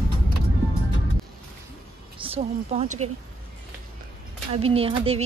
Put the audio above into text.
सो हम पहुंच गए। अभी नेहा देवी।